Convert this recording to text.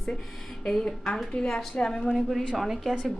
এই আলুটিলা আসলে আমি মনে করি অনেকে আছে।